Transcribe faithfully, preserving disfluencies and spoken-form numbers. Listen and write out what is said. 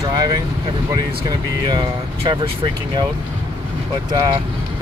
Driving, everybody's gonna be, uh, Trevor's freaking out, but uh,